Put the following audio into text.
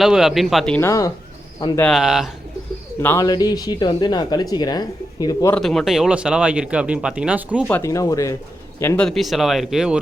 செலவு அப்படின்னு பார்த்தீங்கன்னா அந்த 4 அடி ஷீட்டை வந்து நான் கழிச்சிக்கிறேன். இது போடுறதுக்கு மட்டும் எவ்வளோ செலவாகியிருக்கு அப்படின்னு பார்த்தீங்கன்னா ஸ்க்ரூ பார்த்தீங்கன்னா ஒரு 80 பீஸ் செலவாயிருக்கு. ஒரு